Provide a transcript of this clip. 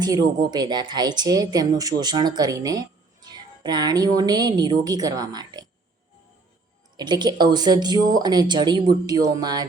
રોગો પેદા થાય છે તેમનું શોષણ કરીને પ્રાણીઓને નિરોગી કરવા માટે. એટલે કે ઔષધિઓ અને જડીબુટ્ટીઓમાં.